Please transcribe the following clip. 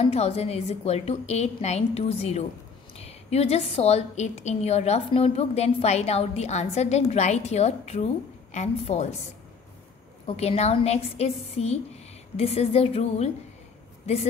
1000 is equal to 8920. You just solve it in your rough notebook, then find out the answer, then write here true and false. Okay, now next is C. This is the rule. This